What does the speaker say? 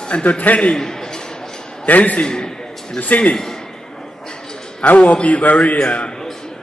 Entertaining, dancing and singing. I will be very.